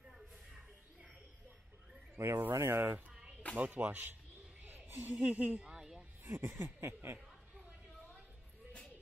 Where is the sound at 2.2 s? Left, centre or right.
Right.